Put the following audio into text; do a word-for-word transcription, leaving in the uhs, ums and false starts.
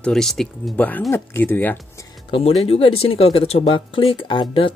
Turistik banget gitu ya. Kemudian juga di sini kalau kita coba klik ada.